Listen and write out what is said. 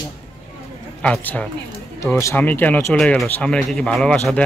আচ্ছা, তো স্বামী কেন চলে গেল? স্বামীকে কি ভালোবাসা দেয়?